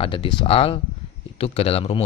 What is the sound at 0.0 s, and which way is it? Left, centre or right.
Speech, left.